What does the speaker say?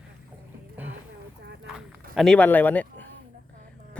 อันนี้วันอะไรวันเนี้ย